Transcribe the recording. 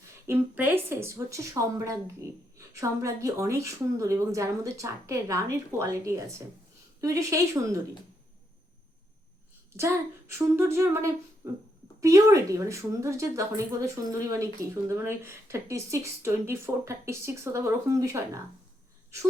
ইমপ্রেসেস হচ্ছে সম্রাজ্ঞী। সম্রাজ্ঞী অনেক সুন্দর এবং যার মধ্যে চারটে রানীর কোয়ালিটি আছে। তুমি হচ্ছে সেই সুন্দরী যার সৌন্দর্যের মানে পিওরিটি, মানে সৌন্দর্যের তখন এই কথা সুন্দরী মানে কি? সুন্দর মানে 36, 24, 36 হতে ওরকম বিষয় না।